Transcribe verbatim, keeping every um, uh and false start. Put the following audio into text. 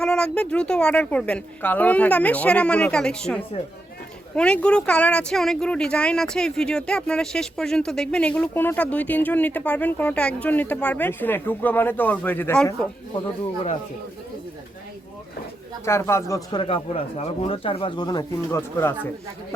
ভালো লাগবে দ্রুত অর্ডার করবেন। কম দামে সেরা মানের কালেকশন। অনেকগুলো কালার আছে, অনেকগুলো ডিজাইন আছে এই ভিডিওতে, আপনারা শেষ পর্যন্ত দেখবেন। এগুলো কোনোটা দুই তিনজন নিতে পারবেন, কোনোটা একজন নিতে পারবেন। বেশি নাই, টুকরো মানে তো অল্প, এই যে দেখেন অল্প। কত টুকরো করে আছে, চার পাঁচ গজ করে কাপড় আছে, আবার কোনো চার পাঁচ গজ না, তিন গজ করে আছে।